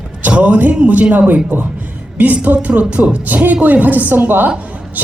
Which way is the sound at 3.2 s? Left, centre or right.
Right.